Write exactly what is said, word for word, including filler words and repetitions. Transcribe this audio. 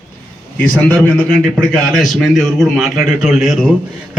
ఈ సందర్భం ఎందుకంటే ఇప్పటికే ఆలస్యమైంది, ఎవరు కూడా మాట్లాడేటోళ్ళు లేరు.